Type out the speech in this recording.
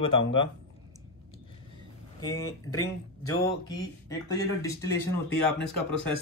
बताऊंगा कि ड्रिंक जो कि एक तो ये जो डिस्टिलेशन होती है, आपने इसका प्रोसेस